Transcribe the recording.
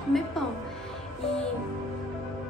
Comer pão. E